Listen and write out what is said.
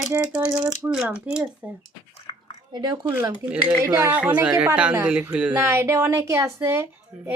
এটা তো ওইভাবে খুললাম, ঠিক আছে, এটাও খুললাম, কিন্তু এটা অনেকে পারে না। না, এটা অনেকে আছে।